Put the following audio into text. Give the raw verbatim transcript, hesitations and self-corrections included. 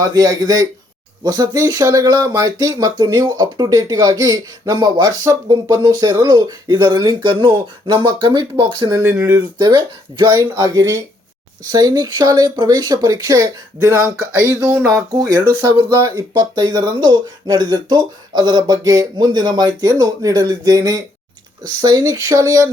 ಹಾದಿಯಾಗಿದೆ. ವಸತಿ ಶಾಲೆಗಳ ಮಾಹಿತಿ ಮತ್ತು ನೀವು ಅಪ್ ಟು ಡೇಟಿಗಾಗಿ ನಮ್ಮ ವಾಟ್ಸಪ್ ಗುಂಪನ್ನು ಸೇರಲು ಇದರ ಲಿಂಕನ್ನು ನಮ್ಮ ಕಮೆಂಟ್ ಬಾಕ್ಸಿನಲ್ಲಿ ನೀಡಿರುತ್ತೇವೆ, ಜಾಯಿನ್ ಆಗಿರಿ. ಸೈನಿಕ್ ಶಾಲೆ ಪ್ರವೇಶ ಪರೀಕ್ಷೆ ದಿನಾಂಕ ಐದು ನಾಲ್ಕು ಎರಡು ಸಾವಿರದ ಇಪ್ಪತ್ತೈದರಂದು ನಡೆದಿತ್ತು. ಅದರ ಬಗ್ಗೆ ಮುಂದಿನ ಮಾಹಿತಿಯನ್ನು ನೀಡಲಿದ್ದೇನೆ. ಸೈನಿಕ್ ಶಾಲೆಯ.